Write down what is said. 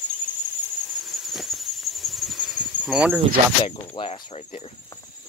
I wonder who dropped that glass right there.